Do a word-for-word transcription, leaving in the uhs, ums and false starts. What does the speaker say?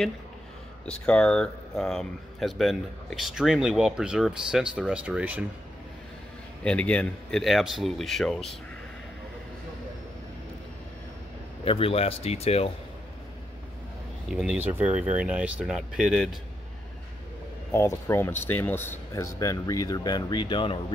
This car um, has been extremely well preserved since the restoration, and again, it absolutely shows. Every last detail. Even these are very, very nice. They're not pitted. All the chrome and stainless has been either been redone or